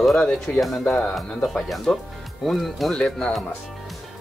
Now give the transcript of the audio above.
De hecho ya me anda fallando. Un LED nada más.